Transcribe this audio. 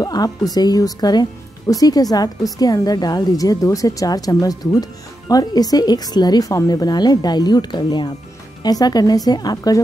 तो आप उसे यूज़ करें। उसी के साथ उसके अंदर डाल दीजिए 2 से 4 चम्मच दूध और इसे एक स्लरी फॉर्म में बना लें, डाइल्यूट कर लें आप। ऐसा करने से आपका जो